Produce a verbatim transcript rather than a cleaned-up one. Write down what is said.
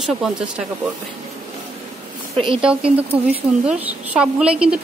পঞ্চাশ টাকা পড়বে। এটাও কিন্তু খুবই সুন্দর, সবগুলাই কিন্তু।